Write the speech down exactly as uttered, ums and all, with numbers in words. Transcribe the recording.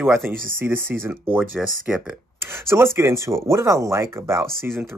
I think you should see this season or just skip it. So let's get into it. What did I like about season three?